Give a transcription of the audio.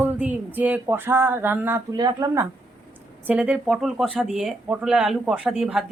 দিয়ে যে কষা রান্না তুলে রাখলাম না, ছেলেদের পটল কষা দিয়ে, পটল আর আলু কষা দিয়ে ভাত।